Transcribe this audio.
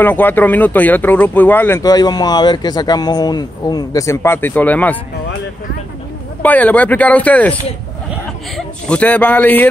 En los 4 minutos y el otro grupo igual, entonces ahí vamos a ver que sacamos un desempate y todo lo demás. Vaya, les voy a explicar a ustedes. Ustedes van a elegir.